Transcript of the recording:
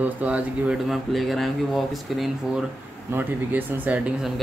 दोस्तों आज की वीडियो में आपको लेकर आया हूँ कि lock screen for notification settings हम।